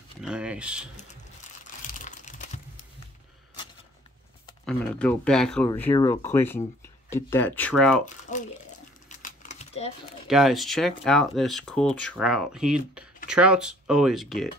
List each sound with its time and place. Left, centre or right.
0.2 s a sound: centre
1.9 s crumpling: left
4.6 s speech: centre
8.0 s crumpling: left
9.2 s typing: left
10.2 s speech: centre